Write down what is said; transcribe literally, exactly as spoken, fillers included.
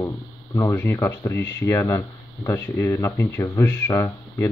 mnożnika czterdzieści jeden i dać napięcie wyższe.